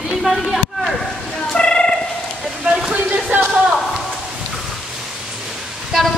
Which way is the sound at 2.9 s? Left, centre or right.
Right.